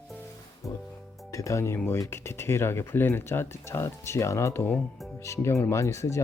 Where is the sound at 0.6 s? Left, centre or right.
Left.